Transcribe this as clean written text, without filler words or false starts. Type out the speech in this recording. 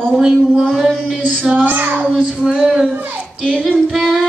Only one who saw his word didn't pass.